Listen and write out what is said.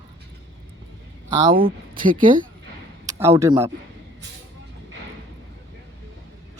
Out থেকে আউটের মাপ।